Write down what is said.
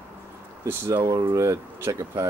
This is our checker pie.